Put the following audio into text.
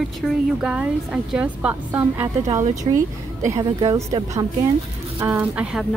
Tree, you guys. I just bought some at the Dollar Tree. They have a ghost, a pumpkin. I have not.